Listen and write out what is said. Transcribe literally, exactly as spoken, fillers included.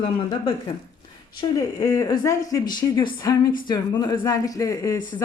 Uygulamada bakın. Şöyle e, özellikle bir şey göstermek istiyorum. Bunu özellikle e, size.